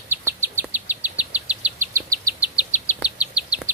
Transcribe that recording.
(no speech)